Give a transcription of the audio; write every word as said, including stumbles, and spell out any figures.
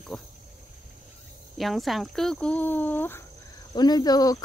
영상 끄고 오늘도.